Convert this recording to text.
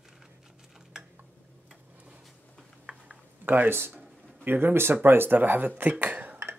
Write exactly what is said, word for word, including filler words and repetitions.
Guys, you're gonna be surprised that I have a thick